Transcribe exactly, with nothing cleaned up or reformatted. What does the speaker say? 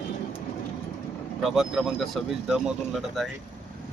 प्रभाग क्रमांक सव्वीस ड मधून लढत आहे.